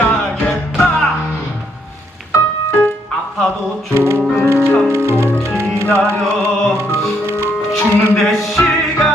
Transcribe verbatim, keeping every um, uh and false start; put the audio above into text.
하겠다. 아파도 조금 참고 기다려. 죽는데 시간.